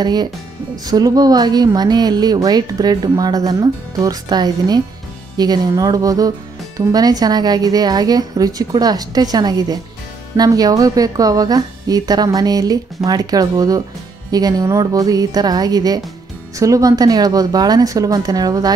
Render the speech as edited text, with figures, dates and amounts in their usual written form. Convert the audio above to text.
ಸುಲಭವಾಗಿ ಮನೆಯಲ್ಲಿ white bread ಮಾಡೋದನ್ನು ತೋರಿಸ್ತಾ ಇದ್ದೀನಿ. ಈಗ ನೀವು ನೋಡ್ಬೋದು, ತುಂಬಾ ಚೆನ್ನಾಗಾಗಿದೆ, ಹಾಗೆ ರುಚಿ ಕೂಡ ಅಷ್ಟೇ ಚೆನ್ನಾಗಿದೆ. ನಮ್ಗೆ ಯಾವಾಗ ಬೇಕೋ ಆವಾಗ ಈ ಥರ ಮನೆಯಲ್ಲಿ ಮಾಡ್ಕೊಳ್ಬೋದು. ಈಗ ನೀವು ನೋಡ್ಬೋದು, ಈ ಥರ ಆಗಿದೆ. ಸುಲಭ ಅಂತಲೇ ಹೇಳ್ಬೋದು, ಭಾಳನೇ ಸುಲಭ ಅಂತಲೇ ಹೇಳ್ಬೋದು.